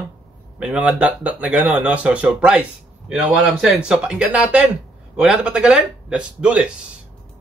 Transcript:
May mga dot-dot na gano'n, no? So, surprise. You know what I'm saying? So, pakinggan natin. Huwag natin patagalin. Let's do this.